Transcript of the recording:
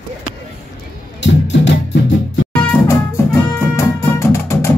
(no speech)